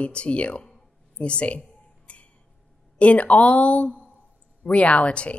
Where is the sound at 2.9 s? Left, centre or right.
Left.